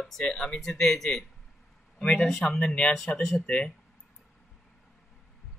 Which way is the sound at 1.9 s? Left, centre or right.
Left.